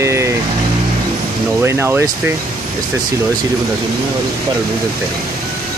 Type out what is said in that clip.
Novena Oeste, este estilo de City Fundación Nueva Luz para el mundo entero.